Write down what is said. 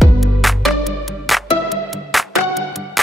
(no speech)